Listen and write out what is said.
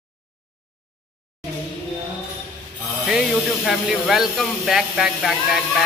Hey YouTube family, welcome back back back back back.